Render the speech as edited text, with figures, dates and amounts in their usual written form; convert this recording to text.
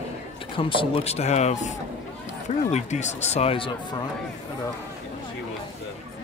Tecumseh looks to have fairly decent size up front. Got a